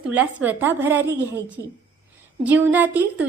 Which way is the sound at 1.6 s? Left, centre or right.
Right.